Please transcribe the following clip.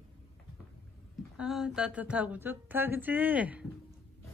아, 따뜻하고 좋다, 그지?